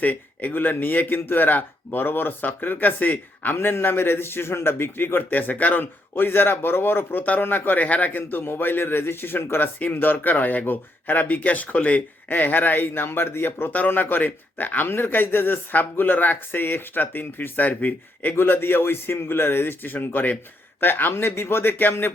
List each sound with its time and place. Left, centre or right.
0.0 s speech: left